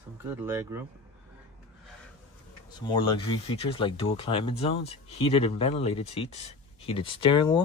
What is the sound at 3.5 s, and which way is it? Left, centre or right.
Speech, centre.